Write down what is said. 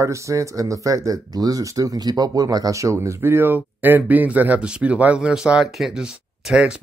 Sense, and the fact that the lizard still can keep up with them, like I showed in this video, and beings that have the speed of light on their side can't just tag.